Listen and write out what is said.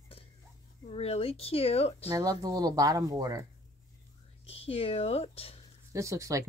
Really cute. And I love the little bottom border. Cute. This looks like